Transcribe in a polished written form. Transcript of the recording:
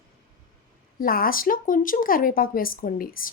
లాస్ట్లో కొంచెం కరివేపాకు వేసుకోండి.